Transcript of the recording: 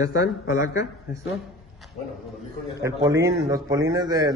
¿Ya están? ¿Palaca? ¿Esto? Bueno, el polín, los polines de